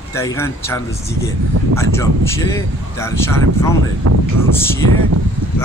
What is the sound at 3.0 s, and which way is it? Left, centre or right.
Speech, centre.